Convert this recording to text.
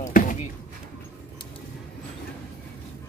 Pogi.